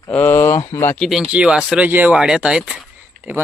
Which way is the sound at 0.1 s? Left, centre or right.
Left.